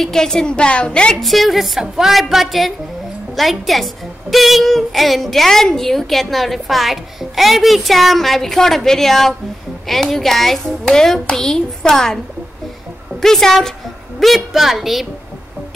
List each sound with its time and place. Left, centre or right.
0.0 s a woman's voice: centre
1.2 s a woman's voice: centre
13.2 s a woman's voice: centre